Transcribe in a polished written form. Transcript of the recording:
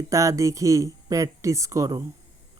তা দেখে প্র্যাকটিস করো।